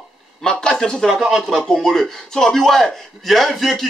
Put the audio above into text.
Makasi na biso ezalaka entre Bacongolais. So babi, ouais, y a un vieux qui.